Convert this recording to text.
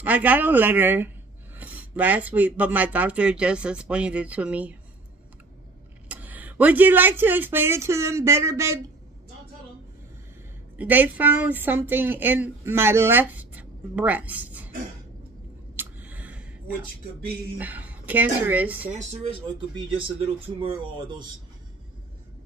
I got a letter last week, but my doctor just explained it to me. Would you like to explain it to them better, babe? No, tell them. They found something in my left breast. Which could be cancerous. Cancerous, or it could be just a little tumor or those.